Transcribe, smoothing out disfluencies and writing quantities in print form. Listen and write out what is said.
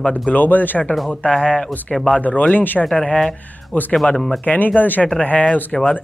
बाद global shutter होता है, उसके बाद रोलिंग शटर है, उसके बाद मैकेनिकल शटर है, उसके बाद।